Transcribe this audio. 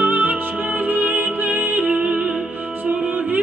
近づいている。その日。